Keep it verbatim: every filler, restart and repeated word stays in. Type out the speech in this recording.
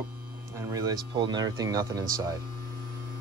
And relays pulled and everything, nothing inside.